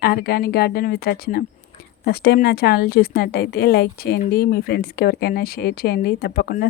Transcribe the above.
Organic garden with Rachana. First time నా channel చూసినట్టయితే like చేయండి, మీ ఫ్రెండ్స్కి ఎవరికైనా షేర్ చేయండి, తప్పకుండా.